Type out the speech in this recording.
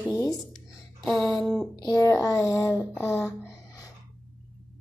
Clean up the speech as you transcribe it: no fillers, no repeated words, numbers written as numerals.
Piece, and here I have a